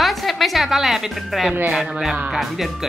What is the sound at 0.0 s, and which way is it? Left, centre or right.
Music, centre.